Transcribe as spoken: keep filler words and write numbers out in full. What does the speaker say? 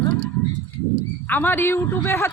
আমার ইউটিউবে।